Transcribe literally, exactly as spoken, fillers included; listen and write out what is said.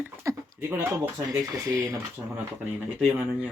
Hindi ko na to buksan, guys, kasi nabuksan ko na to kanina. Ito yung ano niya.